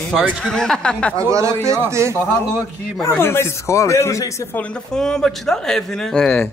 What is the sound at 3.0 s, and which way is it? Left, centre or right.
Speech, left.